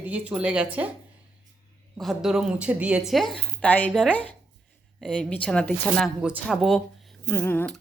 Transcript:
দিয়ে চলে গেছে, ঘরদোরও মুছে দিয়েছে। তাই এবারে এই বিছানা টিছানা গোছাবো।